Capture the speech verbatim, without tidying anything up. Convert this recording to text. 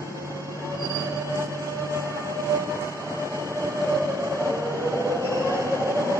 (no speech)